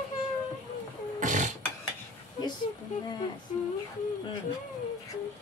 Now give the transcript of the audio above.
Yes, punasan.